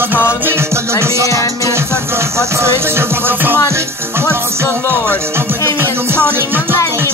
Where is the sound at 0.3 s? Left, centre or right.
Right.